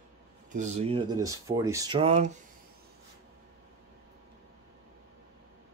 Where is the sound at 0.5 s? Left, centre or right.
Right.